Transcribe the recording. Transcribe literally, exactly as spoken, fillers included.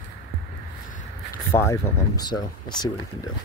Five of them, so let's see what he can do.